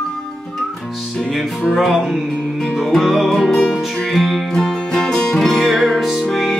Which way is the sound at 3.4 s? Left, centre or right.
Centre.